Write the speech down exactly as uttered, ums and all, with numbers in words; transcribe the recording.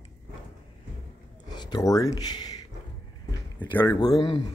Storage, utility room.